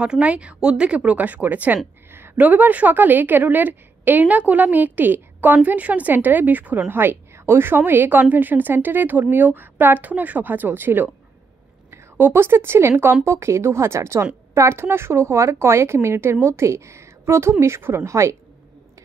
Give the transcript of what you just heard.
ঘটনায় উদ্বেগ প্রকাশ করেছেন। রবিবার সকালে কেরলের এর্নাকুলামে একটি কনভেনশন সেন্টারে বিস্ফোরণ হয়। ওই সময়ে কনভেনশন সেন্টারে ধর্মীয় প্রার্থনা সভা চলছিল। উপস্থিত ছিলেন কমপক্ষে 2000 জন। প্রার্থনা শুরু হওয়ার কয়েক মিনিটের মধ্যেই প্রথম বিস্ফোরণ হয়।